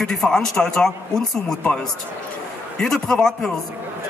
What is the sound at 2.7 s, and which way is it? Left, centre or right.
Speech, centre.